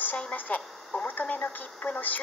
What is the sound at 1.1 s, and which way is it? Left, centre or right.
Speech, left.